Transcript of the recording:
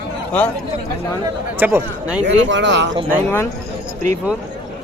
చెప్పు. 939134.